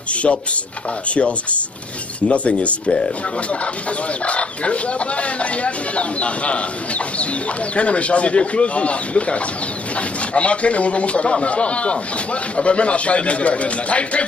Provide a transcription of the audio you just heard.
Shops, kiosks, nothing is spared. Kai ne mai shago? See, they close it. Look at. Amma kai ne mun zo musa. Come, come, come. Abeg, make na try this guy.